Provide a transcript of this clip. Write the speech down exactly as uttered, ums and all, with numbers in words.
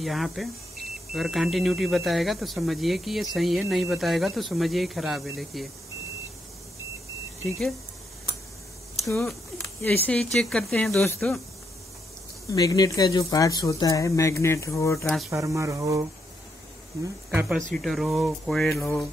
यहाँ पे अगर कंटिन्यूटी बताएगा तो समझिए कि ये सही है, नहीं बताएगा तो समझिए खराब है। देखिए, ठीक है, तो ऐसे ही चेक करते हैं दोस्तों। मैग्नेट का जो पार्ट्स होता है, मैग्नेट हो, ट्रांसफार्मर हो, कैपेसिटर हो, कोयल हो।